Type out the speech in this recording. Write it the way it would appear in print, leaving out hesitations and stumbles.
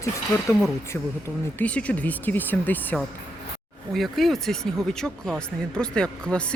У 24-му році виготовлений, 1280. О, який оцей сніговичок класний, він просто як класичний.